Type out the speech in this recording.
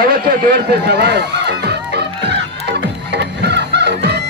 बच्चों जोर से सवाल।